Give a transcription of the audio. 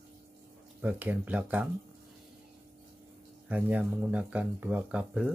Bagian belakang hanya menggunakan dua kabel.